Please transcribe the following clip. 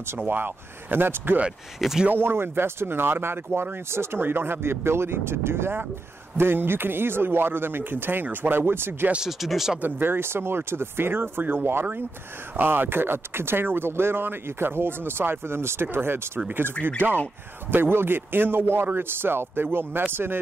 Once in a while, and that's good. If you don't want to invest in an automatic watering system or you don't have the ability to do that, then you can easily water them in containers. What I would suggest is to do something very similar to the feeder for your watering. A container with a lid on it, you cut holes in the side for them to stick their heads through, because if you don't, they will get in the water itself, they will mess in it.